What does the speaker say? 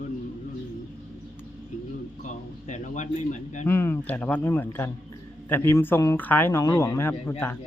รุ่น ถึงรุ่นกองแต่ละวัดไม่เหมือนกัน แต่ละวัดไม่เหมือนกัน แต่พิมพ์ทรงคล้ายหนองหลวงไหมครับคุณตา?